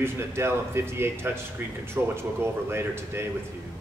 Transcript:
Using a Delem 58 touchscreen control, which we'll go over later today with you.